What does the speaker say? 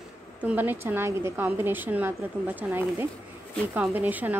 ತುಂಬಾ ಚೆನ್ನಾಗಿದೆ ಕಾಂಬಿನೇಷನ್ ಮಾತ್ರ ತುಂಬ ಚೆನ್ನಾಗಿದೆ ಈ ಕಾಂಬಿನೇಷನ್.